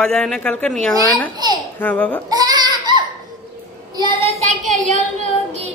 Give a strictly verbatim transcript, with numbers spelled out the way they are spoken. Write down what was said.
যায় না, কালকে নেওয়া হয় না। হ্যাঁ বাবা।